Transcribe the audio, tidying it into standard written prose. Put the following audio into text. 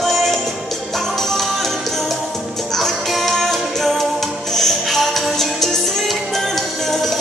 I wanna know, I gotta know. How could you just take my love?